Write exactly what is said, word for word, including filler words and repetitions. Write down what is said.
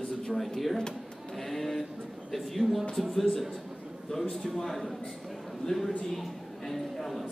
Right here. And if you want to visit those two islands, Liberty and Ellis.